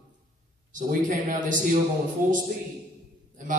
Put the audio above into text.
So we came down this hill going full speed. And by